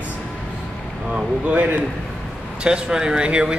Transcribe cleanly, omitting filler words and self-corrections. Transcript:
We'll go ahead and test run it right here. We